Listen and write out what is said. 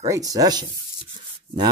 Great session. Now.